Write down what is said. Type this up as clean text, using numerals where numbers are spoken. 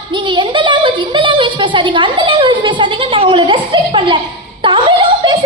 நீங்க எந்த லாங்குவேஜ், இந்த லாங்குவேஜ் பேசாதீங்க, அந்த லாங்குவேஜ் பேசாதீங்க, நாங்க உங்களை ரெஸ்ட்ரிக்ட் பண்ணல. தமிழும்.